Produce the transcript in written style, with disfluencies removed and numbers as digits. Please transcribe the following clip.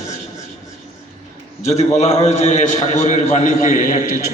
যদি বলা হয় যে সাগরের বাণীকে একটি